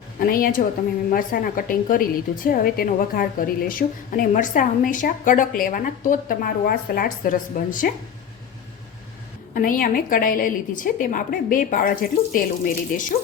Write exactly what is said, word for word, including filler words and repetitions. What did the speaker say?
અને અહીંયા જો તમે, મેં મરસાના કટિંગ કરી લીધું છે. હવે તેનો વઘાર કરી લેશું અને મરસાં હંમેશા કડક લેવાના, તો જ તમારું આ સલાડ સરસ બનશે. અને અહીંયા મેં કડાઈ લઈ લીધી છે, તેમાં આપણે બે પાવડા જેટલું તેલ ઉમેરી દઈશું.